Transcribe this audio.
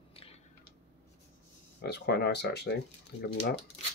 That's quite nice actually, I'll give them that.